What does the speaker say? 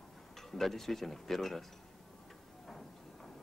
Да, действительно, в первый раз.